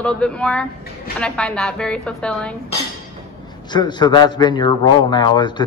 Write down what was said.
Little bit more, and I find that very fulfilling. So that's been your role now, is to